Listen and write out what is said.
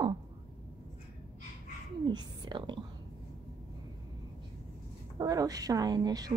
You silly. A little shy initially.